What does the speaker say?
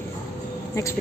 Next.